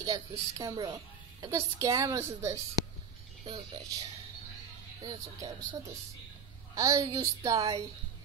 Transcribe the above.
I got this camera. I got cameras in this. Oh, bitch. There's some cameras. What this? I'll use die.